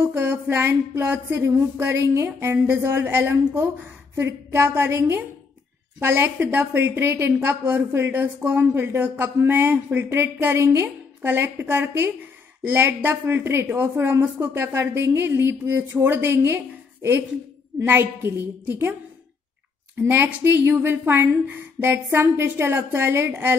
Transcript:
फ्लाइन cloth से remove करेंगे and dissolve alum को। फिर क्या करेंगे, collect the filtrate in cup, और फिल्टर को हम फिल्टर कप में फिल्ट्रेट करेंगे कलेक्ट करके। Let the filtrate, और फिर हम उसको क्या कर देंगे, लीप छोड़ देंगे एक नाइट के लिए, ठीक है। Next day you will find that some crystal of solid.